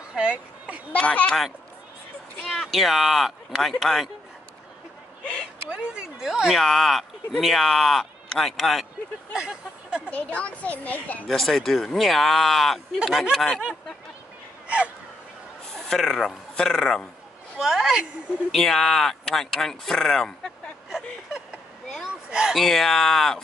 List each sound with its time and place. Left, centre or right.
0.1 s speech: centre
0.9 s a woman's voice: centre
2.4 s speech: centre
5.7 s speech: centre
6.5 s speech: centre
9.3 s speech: centre
10.0 s a woman's voice: left
11.2 s speech: centre
15.7 s speech: centre
17.6 s speech: centre
18.5 s speech: centre
22.3 s speech: centre
22.6 s speech: centre